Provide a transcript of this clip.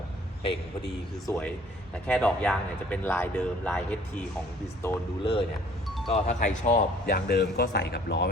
เป่งพอดีคือสวย แต่แค่ดอกยางเนี่ยจะเป็นลายเดิมลาย HT ของ Bridgestone Dueler เนี่ย ก็ถ้าใครชอบยางเดิมก็ใส่กับล้อ